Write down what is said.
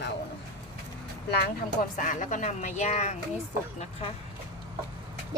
เรา ล้างทำความสะอาดแล้วก็นำมาย่างให้สุกนะคะ